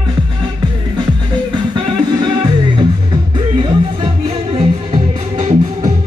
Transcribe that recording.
¿Y dónde está mi gente?